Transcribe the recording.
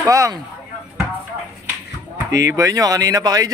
Pang! Tibay nyo, kanina pa kayo.